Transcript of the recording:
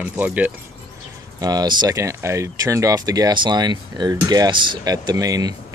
Unplugged it. Second, I turned off the gas line or gas at the main.